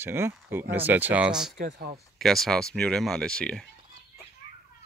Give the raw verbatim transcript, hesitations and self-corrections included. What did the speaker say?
ရှင်နော်ခု Mister Charles Guest house. Guest house မြို့ထဲမှာလည်းရှိတယ်။